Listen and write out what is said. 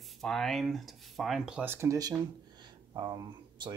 Fine to fine plus condition. So.